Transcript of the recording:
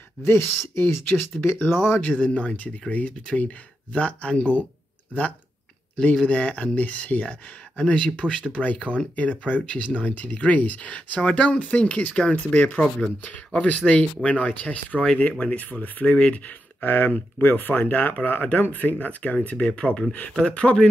This is just a bit larger than 90 degrees between that angle, that lever there, and this here. And as you push the brake on, it approaches 90 degrees. So I don't think it's going to be a problem. Obviously, when I test ride it, when it's full of fluid, we'll find out, but I don't think that's going to be a problem. But they're probably